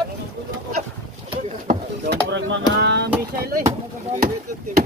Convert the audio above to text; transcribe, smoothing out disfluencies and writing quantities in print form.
Murag mga missile eh.